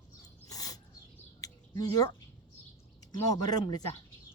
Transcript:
มีเยอะ หม้อเบอเริ่มเลยจ้ะ